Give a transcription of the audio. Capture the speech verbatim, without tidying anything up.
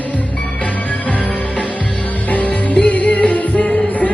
Bilirsin.